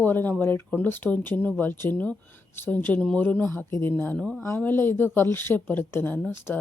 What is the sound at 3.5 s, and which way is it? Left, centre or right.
A woman's voice, left.